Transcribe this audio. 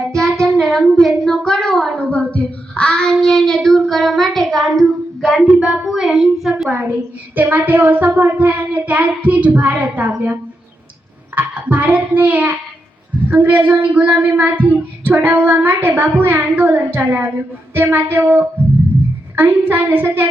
ત્યાં તેમને રંગભેદનો કડવો અનુભવ થયો. આ અન્યાયને દૂર કરવા માટે ગાંધી બાપુએ અહિંસક પાડી. તેમાં તેઓ સફળ થયા અને ત્યારથી જ ભારત આવ્યા. ભારતને અંગ્રેજોની ગુલામીમાંથી છોડાવવા માટે બાપુએ આંદોલન ચલાવ્યું. તેમાં તેઓ અહિંસા અને સત્યાગ્રહ.